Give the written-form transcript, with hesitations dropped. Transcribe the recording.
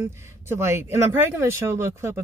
To like, and I'm probably gonna show a little clip of